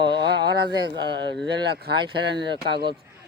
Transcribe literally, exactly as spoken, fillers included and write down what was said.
ওরা যে যেটা খায় সেটা কাগজ।